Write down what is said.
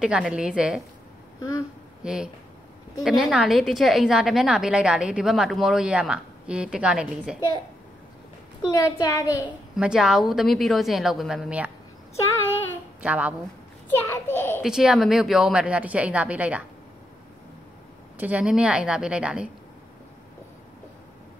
1ကနေ40 ဟမ် ရေးတမျက်နှာလေးတစ်ချက်အိမ်စာတမျက်နှာပေးလိုက်တာလေဒီဘက်မှာ tomorrow ရေးရမှာရေး1ကနေ40 ညကြတယ် မကြဘူးသမီးပြီးလို့စင်လောက်ပေးမယ်မမေက ကြားတယ် ကြာပါဘူး ကြားတယ် တချေကမမေကိုပြောဦးမယ်တခြားတစ်ချက်အိမ်စာပေးလိုက်တာကြကြနင်းနင်းကအိမ်စာပေးလိုက်တာလေ။